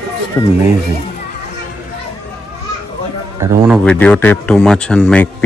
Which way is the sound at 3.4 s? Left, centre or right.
Centre.